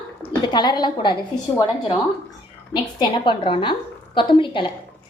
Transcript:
இது கலரெல்லாம் கூடாது, ஃபிஷ்ஷு உடஞ்சிரும். நெக்ஸ்ட் என்ன பண்ணுறோன்னா கொத்தமல்லி தழை.